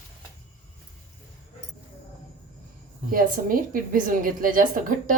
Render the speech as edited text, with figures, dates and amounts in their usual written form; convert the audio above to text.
हे असं मी पीठ भिजवून घेतलं, जास्त घट्ट.